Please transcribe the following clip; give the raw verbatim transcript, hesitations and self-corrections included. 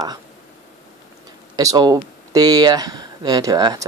S O D 咧呢一條咧就。